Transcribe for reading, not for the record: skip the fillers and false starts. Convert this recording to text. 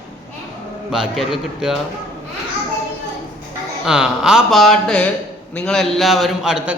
ബാക്കി ആർക്കാ കിട്ടുക? ആ പാട്ട് നിങ്ങളെല്ലാവരും അടുത്ത.